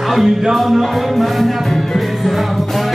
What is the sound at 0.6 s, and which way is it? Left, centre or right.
Music, centre.